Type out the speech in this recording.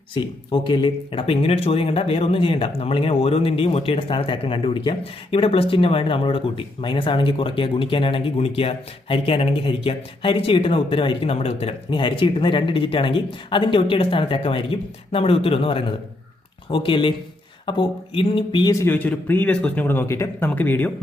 C. Okay അല്ലേ? എടാ, അപ്പോൾ ഇങ്ങനെ ഒരു ചോദ്യം കണ്ടാൽ വേറെ ഒന്നും ചെയ്യണ്ട. നമ്മളിങ്ങനെ ഓരോന്നിന്റെയും ഒറ്റയുടെ സ്ഥാനത്തെ അക്കം കണ്ടുപിടിക്കുക. ഇവിടെ പ്ലസ് ചിഹ്നമായിട്ട് നമ്മളിവിടെ കൂട്ടി, മൈനസ് ആണെങ്കിൽ കുറയ്ക്കുക, ഗുണിക്കാനാണെങ്കിൽ ഗുണിക്കുക, ഹരിക്കാനാണെങ്കിൽ ഹരിക്കുക. ഹരിച്ച് കിട്ടുന്ന ഉത്തരമായിരിക്കും നമ്മുടെ ഉത്തരം. ഇനി ഹരിച്ച് കിട്ടുന്ന രണ്ട് ഡിജിറ്റ് ആണെങ്കിൽ അതിന്റെ ഒറ്റയുടെ സ്ഥാനത്തെ അക്കമായിരിക്കും നമ്മുടെ ഉത്തരം എന്ന് പറയുന്നത്. ഓക്കെ അല്ലേ? അപ്പോൾ ഇനി PSC ചോദിച്ചൊരു പ്രീവിയസ് ക്വസ്റ്റ്യൻ കൂടെ നോക്കിയിട്ട് നമുക്ക് വീഡിയോ.